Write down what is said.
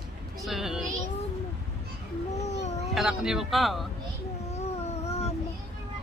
حرقني بالقهوة.